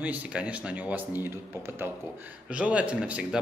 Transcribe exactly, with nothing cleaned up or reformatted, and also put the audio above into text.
Ну, если, конечно, они у вас не идут по потолку. Желательно всегда